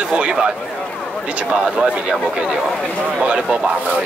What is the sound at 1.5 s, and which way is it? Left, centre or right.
Speech, right.